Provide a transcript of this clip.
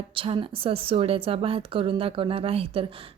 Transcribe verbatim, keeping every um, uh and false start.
छान असा सोड्याचा भात करून दाखवणार आहे. तर.